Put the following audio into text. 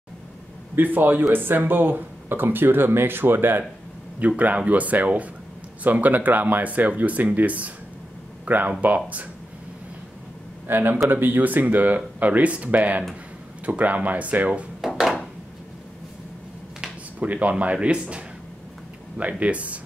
Before you assemble a computer, make sure that you ground yourself. So I'm gonna ground myself using this ground box. And I'm gonna be using a wristband to ground myself. Just put it on my wrist like this.